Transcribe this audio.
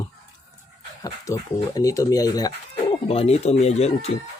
ครับตัวผู้อันนี้ตัวเมียอีกแล้วโอ้บ่อนี้ตัวเมียเยอะจริง